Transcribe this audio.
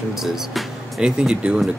Is anything you do in the